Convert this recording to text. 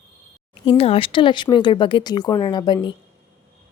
ಇನ್ನು ಅಷ್ಟಲಕ್ಷ್ಮಿಗಳ ಬಗ್ಗೆ ತಿಳ್ಕೊಳ್ಳೋಣ ಬನ್ನಿ.